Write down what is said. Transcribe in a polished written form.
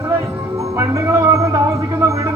പെണ്ണുങ്ങൾ മാത്രം താമസിക്കുന്ന വീട്.